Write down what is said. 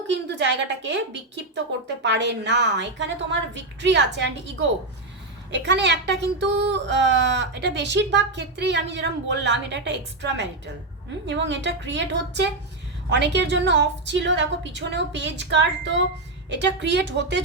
কিন্তু জায়গাটাকে বিক্ষিপ্ত করতে পারে না। এখানে তোমার ভিক্টরি আছে অ্যান্ড ইগো। এখানে একটা কিন্তু এটা বেশিরভাগ ক্ষেত্রেই আমি যেরকম বললাম, এটা একটা এক্সট্রা ম্যারিটাল, এবং এটা ক্রিয়েট হচ্ছে অনেকের জন্য অফ ছিল, দেখো পিছনেও পেজ কার্ড, তো এটা ক্রিয়েট হতে।